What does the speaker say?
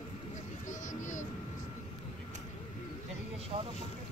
It's all on you.